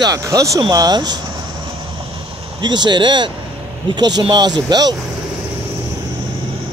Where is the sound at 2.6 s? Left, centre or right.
Right.